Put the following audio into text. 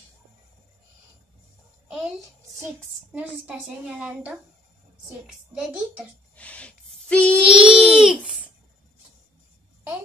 El six nos está señalando six deditos. Six. El